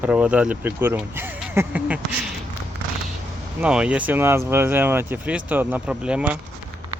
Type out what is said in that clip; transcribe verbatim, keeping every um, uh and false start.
Провода для прикуривания. Ну, если у нас возьмем антифриз, то одна проблема.